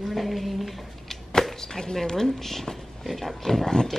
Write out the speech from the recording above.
Morning. Just packing my lunch. I'm gonna drop Camper off at